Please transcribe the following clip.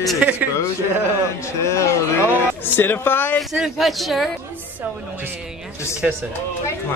Exposure, chill, dude. Oh, Certified? Certified shirt. He's so annoying. Just kiss it. Come on.